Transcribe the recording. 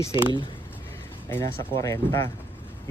Sale ay nasa 40.